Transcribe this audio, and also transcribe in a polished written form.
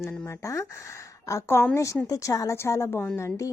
అనమాట. ఆ కాంబినేషన్ అయితే చాలా చాలా బాగుందండి.